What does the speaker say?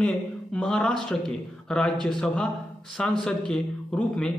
उन्हें महाराष्ट्र के राज्यसभा सांसद के रूप में।